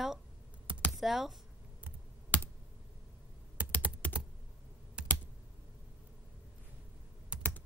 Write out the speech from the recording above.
South.